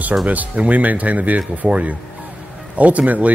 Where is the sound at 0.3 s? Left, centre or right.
Right.